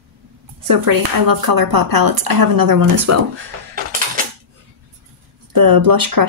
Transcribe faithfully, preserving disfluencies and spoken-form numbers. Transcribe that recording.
So pretty. I love ColourPop palettes. I have another one as well. The Blush Crush.